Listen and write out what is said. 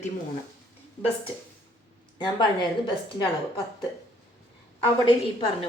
3. Bus ഞാൻ പറഞ്ഞായിരുന്നു ബസ്റ്റിന്റെ അളവ് 10. അവിടെയും ഈ പറഞ്ഞ.